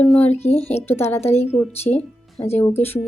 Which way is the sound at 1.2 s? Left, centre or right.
Left.